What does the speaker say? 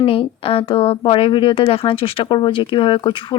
নেই। তো পরের ভিডিওতে দেখানোর চেষ্টা করব যে কীভাবে কচু ফুল।